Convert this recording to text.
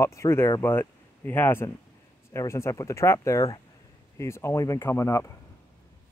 Up through there, but he hasn't. Ever since I put the trap there, he's only been coming up.